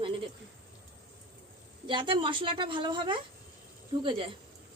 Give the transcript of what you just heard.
মানে দেখুন, যাতে মশলাটা ভালোভাবে ঢুকে যায়।